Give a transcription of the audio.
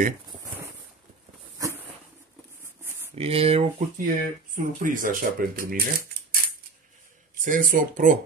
E o cutie surpriză așa pentru mine. Senso Pro.